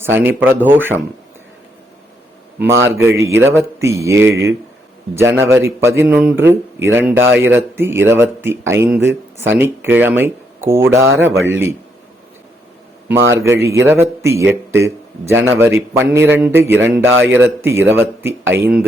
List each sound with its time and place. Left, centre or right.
0.0 s speech: centre
2.6 s speech: centre
13.3 s speech: centre